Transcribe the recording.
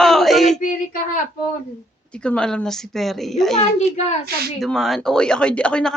Eh. Piri kahapon. Di ko maalam na si Perry. Ay, Dumaan di ka, sabi. Dumaan. Uy, ako hindi ako.